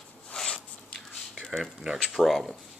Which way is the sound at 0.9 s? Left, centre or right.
Centre.